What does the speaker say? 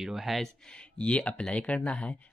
## ये अप्लाई करना है।